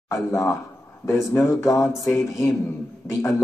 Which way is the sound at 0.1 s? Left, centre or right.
Left.